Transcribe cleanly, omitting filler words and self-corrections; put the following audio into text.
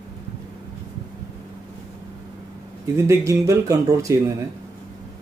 ഇതിന്റെ gimbal control ചെയ്യുന്നതിന്.